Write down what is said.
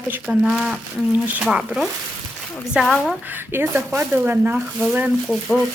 На швабру взяла і заходила на хвилинку в